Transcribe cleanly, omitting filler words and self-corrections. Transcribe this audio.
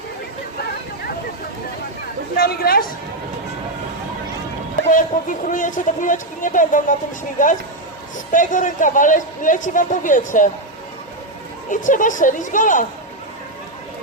Z nami grasz? Bo jak powichrujecie, to piłeczki nie będą na tym śmigać. Z tego rękawa leci wam powietrze. I trzeba strzelić gola.